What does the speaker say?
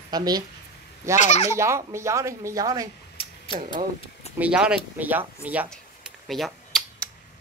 Tạm biệt. Rồi, mi gió đi, mi gió đi. Trời ơi, mi gió đi, mi gió, mi gió, mi gió.